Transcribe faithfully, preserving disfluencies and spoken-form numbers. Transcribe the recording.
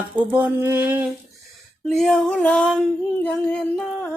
อุบล เลี้ยวหลังยังเห็นหน้า